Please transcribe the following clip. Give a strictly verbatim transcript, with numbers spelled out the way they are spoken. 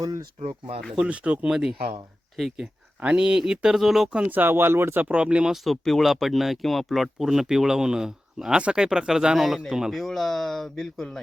फुल stroke मारला. फुल stroke मध्ये. हा. ठीक आहे. आणि इतर जो लोकांचा वालवडचा प्रॉब्लेम असतो, पिवळा पडणं किंवा प्लॉट पूर्ण पिवळा होणं, असा काही प्रकार जाणवला का नाही, नाही, तुम्हाला? पिवळा बिलकुल नाही.